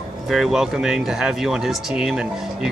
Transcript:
Very welcoming to have you on his team, and you